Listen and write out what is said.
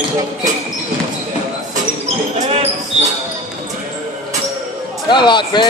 Come on, Chris.